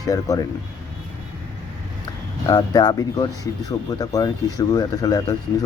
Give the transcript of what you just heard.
করেন। দ্রাবিড়গণ সিন্ধু সভ্যতা করেন খ্রিস্টপূর্ব এত সালে এত সিন্ধু।